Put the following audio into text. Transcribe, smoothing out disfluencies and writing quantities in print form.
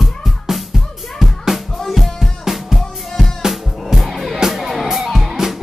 Yeah. Oh yeah. Oh yeah. Oh yeah.